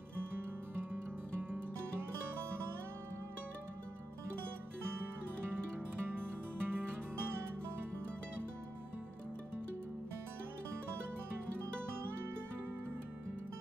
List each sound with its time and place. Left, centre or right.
6.0 s music: right